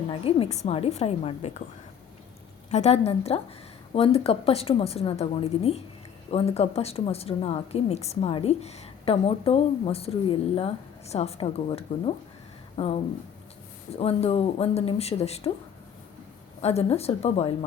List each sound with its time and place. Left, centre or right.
0.1 s speech: left
2.6 s speech: left
16.6 s speech: left